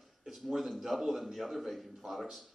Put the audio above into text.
It's more than double than the other vaping products.